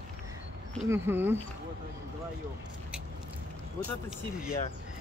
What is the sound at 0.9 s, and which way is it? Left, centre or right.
Speech, centre.